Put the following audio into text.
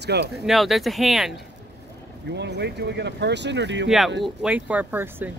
Let's go. No, there's a hand. You want to wait till we get a person, or do you want to wait for a person?